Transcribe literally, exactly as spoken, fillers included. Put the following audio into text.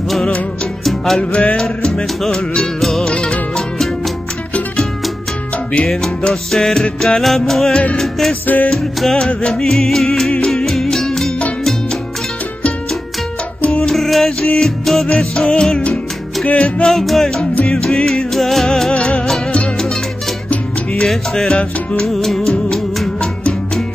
Al verme solo, viendo cerca la muerte cerca de mí, un rayito de sol quedaba en mi vida, y ese eras tú.